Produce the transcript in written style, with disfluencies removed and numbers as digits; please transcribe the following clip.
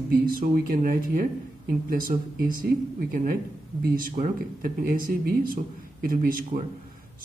B. So we can write here in place of AC we can write B square. Okay, that means AC B, so it will be square.